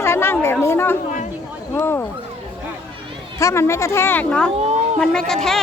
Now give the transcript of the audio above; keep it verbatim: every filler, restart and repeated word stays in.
ถ้านั่งแบบนี้เนาะ โอ้ ถ้ามันไม่กระแทกเนาะมันไม่กระแทก